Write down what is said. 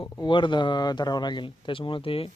वर धरावं लागेल, त्याच्यामुळे ते.